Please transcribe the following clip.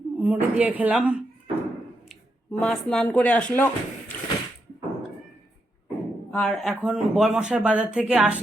মুড়ি দিয়ে খেলাম। মা স্নান করে আসলো, আর এখন বরমশাই বাজার থেকে।